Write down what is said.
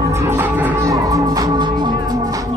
Just can't stop.